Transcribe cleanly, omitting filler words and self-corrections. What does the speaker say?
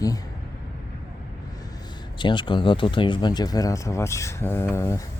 Ciężko go tutaj już będzie wyratować.